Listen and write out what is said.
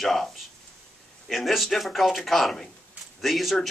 Jobs. In this difficult economy, these are